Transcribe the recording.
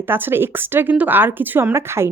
তাছাড়া এক্সট্রা কিন্তু আর কিছু আমরা খাই।